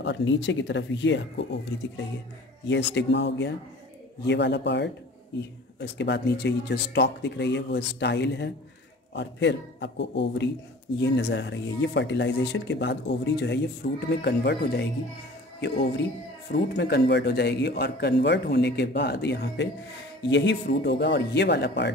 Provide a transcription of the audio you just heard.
और नीचे की तरफ ये आपको ओवरी दिख रही है। ये स्टिग्मा हो गया, ये वाला पार्ट, इसके बाद नीचे ये जो स्टॉक दिख रही है वो स्टाइल है, और फिर आपको ओवरी ये नज़र आ रही है। ये फर्टिलाइजेशन के बाद ओवरी जो है ये फ्रूट में कन्वर्ट हो जाएगी, ये ओवरी फ्रूट में कन्वर्ट हो जाएगी और कन्वर्ट होने के बाद यहाँ पे यही फ्रूट होगा और ये वाला पार्ट।